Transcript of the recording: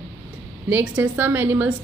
Next है some animals.